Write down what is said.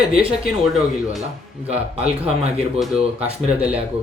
ದೇಶಕ್ಕೇನು ಹೊರಟೋಗಿಲ್ವಲ್ಲ. ಈಗ ಪಹಲ್ಗಾಮ್ ಆಗಿರ್ಬೋದು, ಕಾಶ್ಮೀರದಲ್ಲಿ.